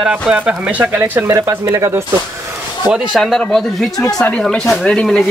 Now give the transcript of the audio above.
आपको यहाँ पे हमेशा कलेक्शन मेरे पास मिलेगा दोस्तों, बहुत ही शानदार और बहुत ही रिच लुक साड़ी हमेशा रेडी मिलेगी।